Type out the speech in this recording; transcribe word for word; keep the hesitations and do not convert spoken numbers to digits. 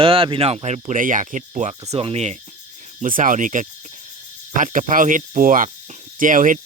อพี่น้องใครผู้ใดอยากเฮ็ดปวกช่วงนี้ มื้อเช้านี่ก็ ผัดกะเพราเฮ็ดปวก แจ่วเฮ็ด